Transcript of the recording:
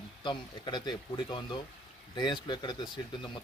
మొత్తం ఎక్కడైతే పూడిక ఉందో, డ్రైన్స్లో ఎక్కడైతే సిల్ట్ ఉందో.